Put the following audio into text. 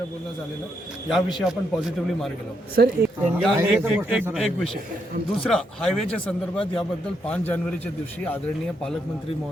बोलणं झालेलं आहे. याविषयी आपण पॉझिटिव्हली मार्ग लावू. सर, या एक विषय. दुसरा, हायवेच्या संदर्भात याबद्दल 5 जानेवारीच्या दिवशी आदरणीय पालकमंत्री.